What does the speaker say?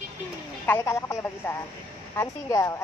Kaya-kaya ko kaya mag-isa. I'm single.